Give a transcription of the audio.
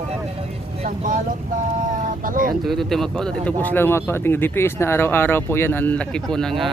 Isang balot na talong. Ayan, tuloy-tuloy mga kaod. At ito po sila mga ating DPS na araw-araw po yan. Ang laki po ng